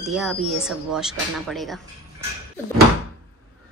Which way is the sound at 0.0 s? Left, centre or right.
Centre.